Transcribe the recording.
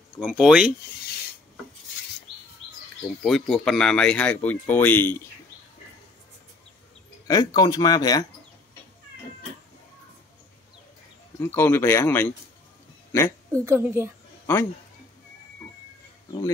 កំពុយកំពុយពោះបណ្ណាណៃហើយកំពុយពុយអើកូនឆ្មាប្រាកូនវាប្រាំងមិញណា កូនវា អញ។